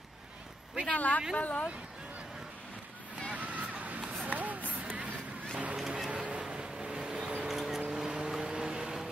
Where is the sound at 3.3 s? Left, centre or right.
Right.